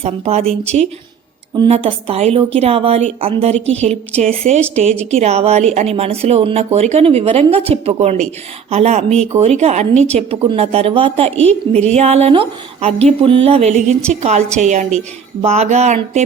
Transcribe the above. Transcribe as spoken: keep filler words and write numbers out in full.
సంపాదించి ఉన్నత స్థాయిలోకి రావాలి, అందరికీ హెల్ప్ చేసే స్టేజ్కి రావాలి అని మనసులో ఉన్న కోరికను వివరంగా చెప్పుకోండి. అలా మీ కోరిక అన్నీ చెప్పుకున్న తర్వాత ఈ మిరియాలను అగ్గిపుల్ల వెలిగించి కాల్చేయండి. బాగా అంటే.